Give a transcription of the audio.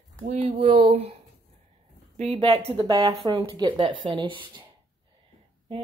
We will be back to the bathroom to get that finished.